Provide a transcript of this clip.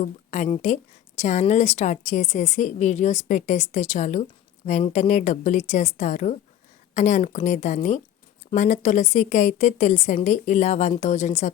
అంటే channel start చేసేసి videos పెట్టేస్తే చాలు, వెంటనే డబ్బులు ఇచ్చేస్తారు అని అనుకునేదాన్ని. మన తులసికి అయితే తెలుసండి, ఇలా 1000.